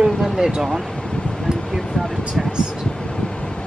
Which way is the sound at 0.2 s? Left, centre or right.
Centre.